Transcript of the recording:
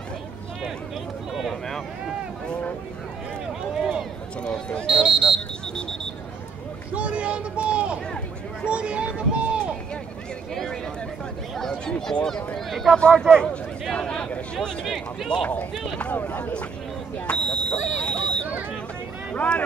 Come out. That's another field. Shorty on the ball! Shorty on the ball! That's you four. Pick up, RJ! On the ball. That's Ryder.